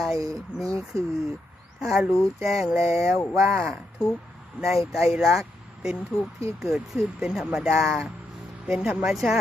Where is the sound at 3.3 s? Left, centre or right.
Right.